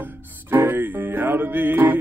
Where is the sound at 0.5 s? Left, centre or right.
Right.